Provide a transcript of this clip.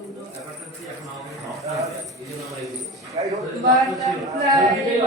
Butterfly.